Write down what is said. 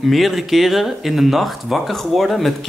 Meerdere keren in de nacht wakker geworden met